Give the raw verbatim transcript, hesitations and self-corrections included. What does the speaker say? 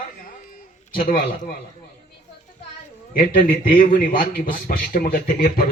చదవాల. ఏంటండి, దేవుని వాక్యము స్పష్టముగా తెలియపరు.